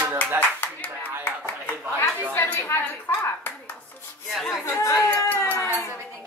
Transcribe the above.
That shooting my eye out that I hid behind Kathy said we had to clap. Yes, I did say you have to clap. How's everything?